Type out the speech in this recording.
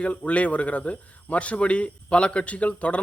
உள்ளே வருகிறது. மற்றபடி பல கட்சிகள் தொடர்ந்து.